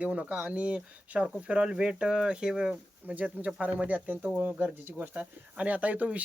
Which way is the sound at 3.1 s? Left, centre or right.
Right.